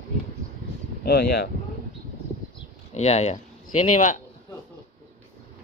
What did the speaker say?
Oh ya. Iya ya. Sini, Pak.